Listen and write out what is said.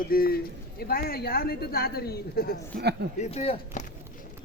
ए bye, या नाही तर जा तरी. इथे या.